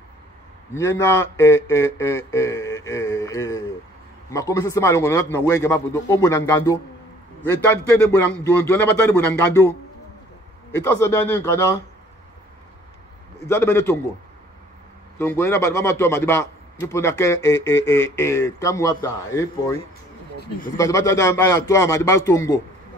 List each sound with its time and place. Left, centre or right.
0.7 s a man's voice: centre
8.3 s a man's voice: centre
10.8 s a man's voice: centre
13.5 s a man's voice: centre
15.1 s a man's voice: centre
20.3 s speech: left
20.7 s a man's voice: centre